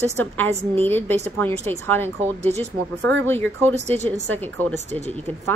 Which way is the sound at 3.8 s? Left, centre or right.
Right.